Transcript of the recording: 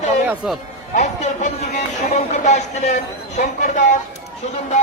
আজকের প্রতিযোগী শুভঙ্কর দাস ছিলেন, শঙ্কর দাস, সুজন দাস।